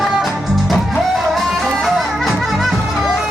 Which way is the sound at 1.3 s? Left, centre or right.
Centre.